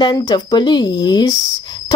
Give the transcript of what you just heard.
Of Police.